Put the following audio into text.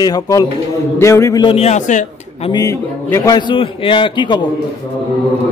এইসকল দেউৰী বিলনীয়া আছে, আমি দেখুৱাইছোঁ। এয়া কি ক'ব?